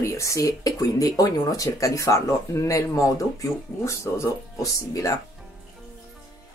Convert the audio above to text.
E quindi ognuno cerca di farlo nel modo più gustoso possibile.